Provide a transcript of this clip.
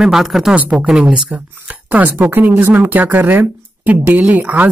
मैं बात करता हूँ स्पोकन इंग्लिश का। तो स्पोकन इंग्लिश में हम क्या कर रहे हैं कि डेली आज।